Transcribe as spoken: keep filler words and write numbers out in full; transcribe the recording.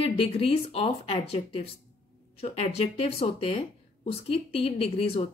Degrees of adjectives, जो adjectives होते हैं उसकी तीन डिग्रीज होती।